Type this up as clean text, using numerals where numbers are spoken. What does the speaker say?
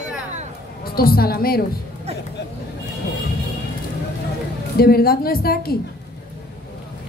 Estos salameros. ¿De verdad no está aquí?